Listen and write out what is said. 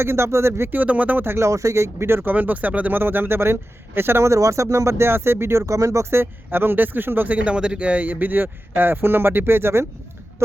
কিন্তু আপনাদের ব্যক্তিগত মতামত থাকলে অবশ্যই এই ভিডিওর কমেন্ট বক্সে আপনাদের মতামত জানাতে পারেন। এছাড়া আমাদের হোয়াটসঅ্যাপ নাম্বার দেওয়া আছে ভিডিওর কমেন্ট বক্সে এবং ডেসক্রিপশন বক্সে কিন্তু আমাদের ভিডিও ফোন নাম্বারটি পেয়ে যাবেন। তো।